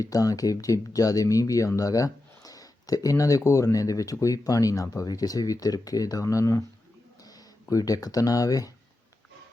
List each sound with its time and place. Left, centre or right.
0.0 s speech: left
7.3 s speech: left